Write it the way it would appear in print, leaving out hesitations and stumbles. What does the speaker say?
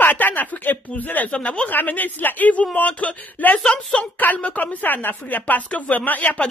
Partez en Afrique épouser les hommes, là, vous ramenez ici, là, ils vous montrent. Les hommes sont calmes comme ça en Afrique, là, parce que vraiment, il n'y a pas de